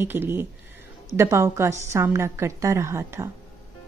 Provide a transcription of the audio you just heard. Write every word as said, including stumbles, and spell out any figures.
के लिए दबाव का सामना करता रहा था।